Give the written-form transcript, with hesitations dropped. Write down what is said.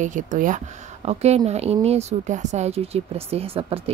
Gitu ya. Oke, nah ini sudah saya cuci bersih seperti